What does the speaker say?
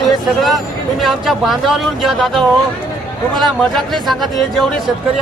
हे सगळं तुम्ही आमच्या बांधावर येऊन घ्या दादा हो. तुम्हाला मजाक नाही सांगत. हे जेवढे शेतकरी.